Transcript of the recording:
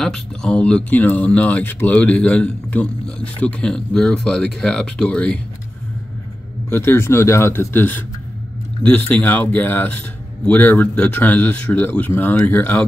Caps all look, you know, not exploded. I still can't verify the cap story, but there's no doubt that this thing outgassed whatever the transistor that was mounted here,